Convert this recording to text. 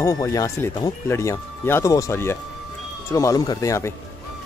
हूँ और यहाँ से लेता हूँ लड़ियाँ। यहाँ तो बहुत सारी है, चलो मालूम करते हैं यहाँ पे।